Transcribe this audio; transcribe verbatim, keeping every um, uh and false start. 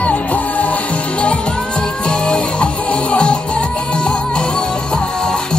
봐. 날 지킬 아프고 아픈 인형을 봐.